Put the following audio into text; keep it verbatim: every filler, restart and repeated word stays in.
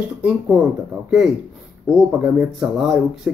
Em conta, tá ok? Ou pagamento de salário, o que você